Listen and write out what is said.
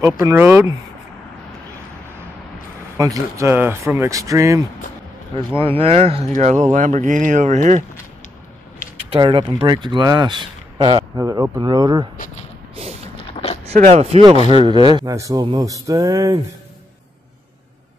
Open road. One's from Extreme. There's one there. You got a little Lamborghini over here. Start it up and break the glass. Another open roader. Should have a few of them here today. Nice little Mustang.